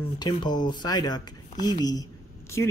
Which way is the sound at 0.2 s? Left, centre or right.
Centre.